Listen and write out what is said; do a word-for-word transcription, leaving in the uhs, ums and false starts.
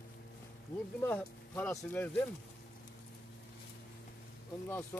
Vurduma parası verdim. Ondan sonra.